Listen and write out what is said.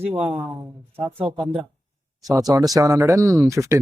715. 700 అంటే 715.